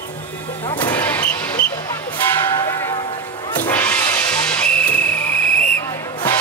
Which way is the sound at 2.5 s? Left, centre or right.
Centre.